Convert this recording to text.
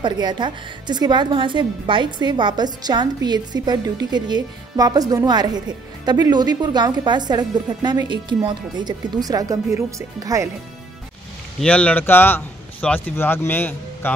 पर गया था, जिसके बाद वहां से बाइक से वापस चांद पीएचसी पर ड्यूटी के लिए वापस दोनों आ रहे थे। तभी लोदीपुर गांव के पास सड़क दुर्घटना में एक की मौत हो गई, जबकि दूसरा गंभीर रूप से घायल है। यह लड़का स्वास्थ्य विभाग में काम।